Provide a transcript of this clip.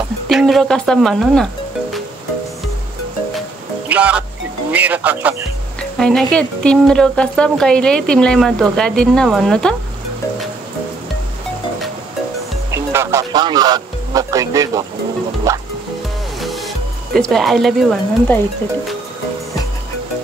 तिम्रो कसम भन्नु न। मेरो कसम। हैन के तिम्रो कसम कहिले तिमीलाई म धोका दिन्न भन्नु त। तिम्रो कसम ल म कहिले धोका दिन्न। त्यसपछि I love you भन्नु नि त एकचोटि।